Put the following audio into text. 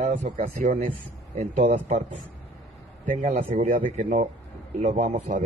Ocasiones en todas partes. Tengan la seguridad de que no lo vamos a